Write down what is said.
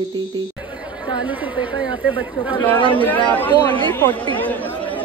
40 रुपए का यहाँ पे बच्चों का लोअर मिल रहा है आपको, ओनली 40।